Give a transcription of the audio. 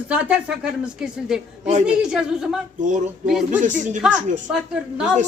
Zaten sakarımız kesildi. Biz Aynen. ne yiyeceğiz o zaman? Doğru. Biz de sizin gibi düşünüyoruz. Bak Biz de